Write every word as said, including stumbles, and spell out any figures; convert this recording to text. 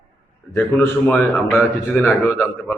যে কোনো সময় আমরা কিছুদিন আগেও জানতে পারলাম।